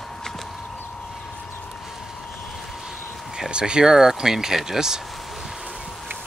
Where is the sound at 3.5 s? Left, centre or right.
Right.